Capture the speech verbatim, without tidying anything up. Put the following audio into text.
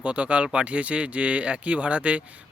গতকাল পাঠিয়েছে যে একই ভাড়াতে।